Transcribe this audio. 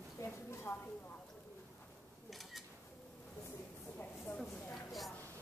We have to be talking loud. Yeah. Okay, so.